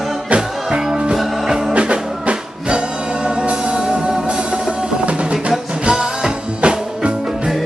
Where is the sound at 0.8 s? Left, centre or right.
Centre.